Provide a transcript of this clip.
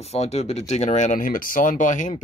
If I do a bit of digging around on him, it's signed by him.